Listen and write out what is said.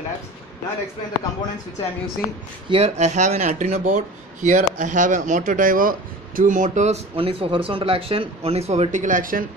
Labs. Now I'll explain the components which I am using. Here I have an Arduino board. Here I have a motor driver, two motors, one is for horizontal action, one is for vertical action.